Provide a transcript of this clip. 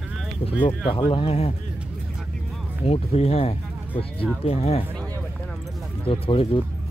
कुछ लोग टहल रहे हैं, ऊँट भी हैं, कुछ जीपे हैं जो थोड़ी दूर।